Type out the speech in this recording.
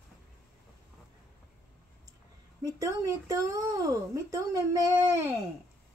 Me tub, me tub, me tub me me.